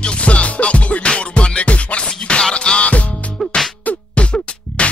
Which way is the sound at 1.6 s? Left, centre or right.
Left.